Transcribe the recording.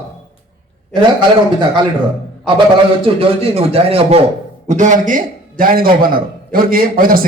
ఏదో కాలేటర్ పంపించారు. కాలేటర్ అబ్బాయి పలానా వచ్చి ఉద్యోగం వచ్చి నువ్వు జాయిన్ అవ్వో, ఉద్యోగానికి జాయిన్ అవ్వన్నారు. ఎవరికి? పవిత్ర.